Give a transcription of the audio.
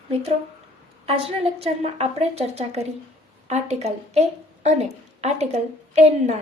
મિત્રો, આજના લેક્ચરમાં આપણે ચર્ચા કરી આર્ટિકલ એ અને આર્ટિકલ એનના.